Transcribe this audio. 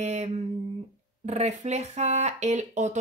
Refleja el otoño.